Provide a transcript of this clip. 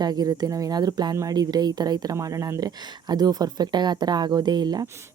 ಆಗಿರುತ್ತೆ. ನಾವು ಏನಾದರೂ ಪ್ಲ್ಯಾನ್ ಮಾಡಿದರೆ ಈ ಥರ ಈ ಥರ ಮಾಡೋಣ ಅಂದರೆ ಅದು ಪರ್ಫೆಕ್ಟಾಗಿ ಆ ಥರ ಆಗೋದೇ ಇಲ್ಲ.